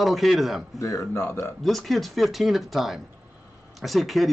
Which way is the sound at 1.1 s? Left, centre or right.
Left.